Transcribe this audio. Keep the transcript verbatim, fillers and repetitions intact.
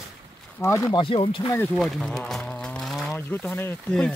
아주 맛이 엄청나게 좋아집니다. 아, 이것도 하나의 예.